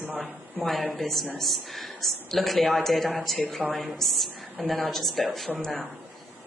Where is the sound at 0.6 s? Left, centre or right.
Centre.